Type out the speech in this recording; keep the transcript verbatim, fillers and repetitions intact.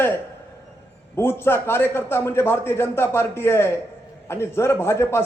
बूथचा कार्यकर्ता म्हणजे भारतीय जनता पार्टी आहे. आणि जर भाजपा.